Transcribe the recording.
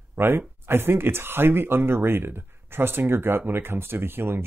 Right? I think it's highly underrated, trusting your gut when it comes to the healing.